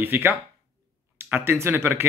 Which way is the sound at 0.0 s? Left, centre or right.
Right.